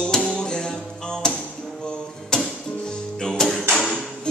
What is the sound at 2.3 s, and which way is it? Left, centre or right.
Music, centre.